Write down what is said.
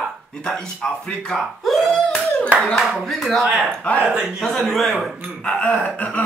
Nitaishi Afrika. Mimi ni rapper, mimi ni rapper. Haya, sasa ni wewe.